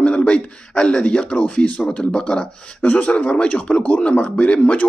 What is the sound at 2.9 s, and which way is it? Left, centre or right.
A man's voice, left.